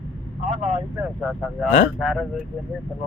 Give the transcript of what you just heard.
అయిపోయింది సార్ నాది. ఆ? మ్యారేజ్ అయిపోయింది. పిల్లలు.